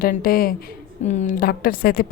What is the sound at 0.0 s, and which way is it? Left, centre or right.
A woman's voice, left.